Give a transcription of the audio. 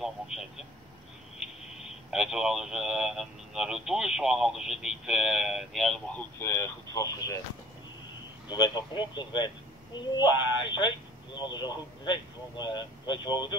Opzetten. En toen hadden ze een retourslang hadden ze niet helemaal goed vastgezet. Toen werd dat blok, dat werd onwijs heet. Toen hadden ze een goed idee van, weet je wat we doen?